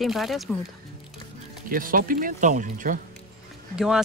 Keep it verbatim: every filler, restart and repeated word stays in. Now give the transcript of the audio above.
Tem várias mudas. Aqui é só pimentão, gente, ó. Deu uma